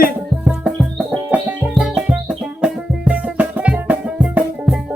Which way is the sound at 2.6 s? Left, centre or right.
Right.